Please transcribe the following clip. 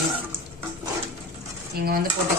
நீங்கள் வந்து போட்ட.